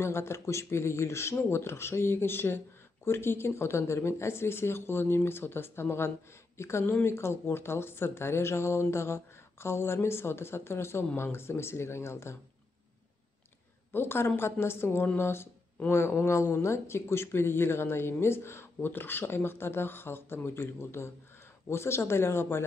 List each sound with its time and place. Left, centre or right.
0.0 s speech: left
13.9 s speech: left